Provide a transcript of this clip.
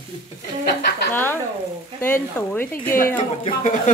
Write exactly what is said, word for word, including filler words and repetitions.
Đó, tên tuổi thấy ghê không?